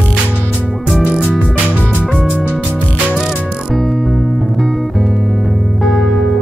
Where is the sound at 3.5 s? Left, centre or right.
Centre.